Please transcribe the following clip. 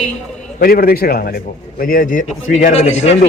വലിയ പ്രതീക്ഷകളാണല്ലേ ഇപ്പോൾ, വലിയ സ്വീകാര്യത ലഭിക്കുന്നു.